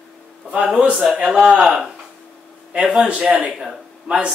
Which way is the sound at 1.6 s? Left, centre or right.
Centre.